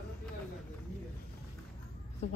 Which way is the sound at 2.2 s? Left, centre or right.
Centre.